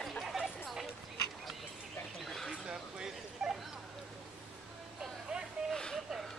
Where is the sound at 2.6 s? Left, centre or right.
Centre.